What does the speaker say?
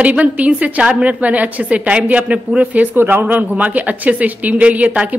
करीबन 3 से 4 मिनट मैंने अच्छे से टाइम दिया, अपने पूरे फेस को राउंड राउंड घुमा के अच्छे से स्टीम ले लिए ताकि